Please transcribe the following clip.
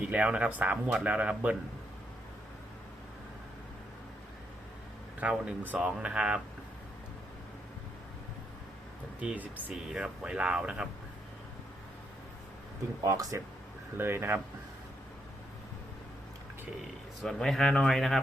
อีกแล้วนะครับ3งวดแล้วนะครับ เบิ้ล เข้า12นะครับ วันที่14นะครับหวยลาวนะครับ เพิ่งออกเสร็จเลยนะครับ โอเคส่วนหวยฮานอยนะครับ